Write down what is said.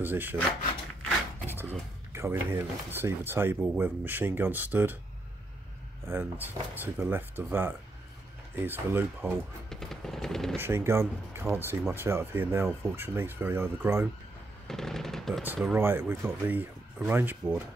Position. Just to go in here, you can see the table where the machine gun stood, and to the left of that is the loophole for the machine gun. Can't see much out of here now, unfortunately, it's very overgrown. But to the right we've got the range board.